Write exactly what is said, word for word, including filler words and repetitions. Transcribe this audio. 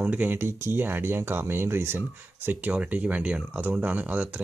കഴിഞ്ഞിട്ട് ഈ key add ചെയ്യാൻ മെയിൻ റീസൺ സെക്യൂരിറ്റിക്ക് വേണ്ടിയാണ്. അതുകൊണ്ടാണ് അത് അത്ര.